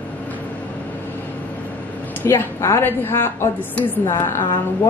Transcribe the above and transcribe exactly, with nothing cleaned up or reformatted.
Yeah, I already have all the seasoning and what.